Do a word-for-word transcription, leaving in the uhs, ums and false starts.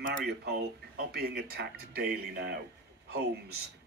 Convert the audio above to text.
Mariupol are being attacked daily now. Homes,